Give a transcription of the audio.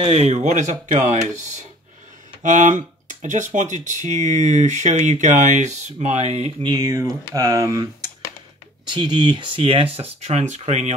Hey, what is up, guys? I just wanted to show you guys my new TDCS, that's transcranial